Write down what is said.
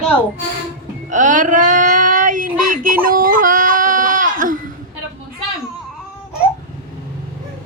Ikaw. Aray, hindi kinuha. Harap mo, Sam.